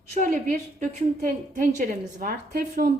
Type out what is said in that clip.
Şöyle bir döküm tenceremiz var. Teflon.